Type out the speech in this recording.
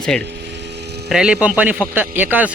Side rally पंपाने फक्त एका.